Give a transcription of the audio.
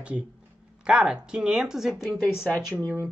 Aqui. Cara, 537 mil.